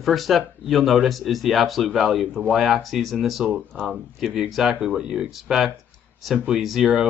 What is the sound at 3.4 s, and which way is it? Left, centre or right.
Speech, centre.